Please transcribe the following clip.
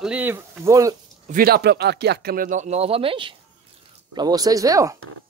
Vou virar aqui a câmera novamente, para vocês verem, ó.